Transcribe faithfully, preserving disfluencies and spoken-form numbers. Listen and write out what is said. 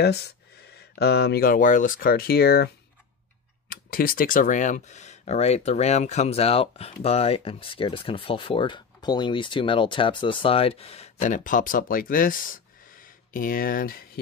S. Um, you got a wireless card here, two sticks of RAM. All right, the RAM comes out by, I'm scared it's gonna fall forward, pulling these two metal tabs to the side. Then it pops up like this, and